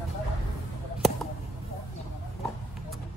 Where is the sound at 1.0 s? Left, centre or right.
Centre.